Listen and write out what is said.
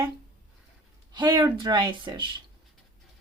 Hairdresser.